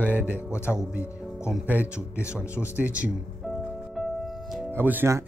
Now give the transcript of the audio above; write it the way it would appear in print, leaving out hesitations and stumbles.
Clear the water will be compared to this one. So stay tuned. Abusua.